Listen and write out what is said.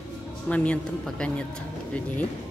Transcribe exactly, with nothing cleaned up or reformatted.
Моментом пока нет людей.